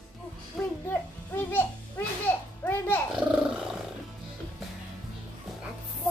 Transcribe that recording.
Ribbit, ribbit, ribbit, ribbit. That's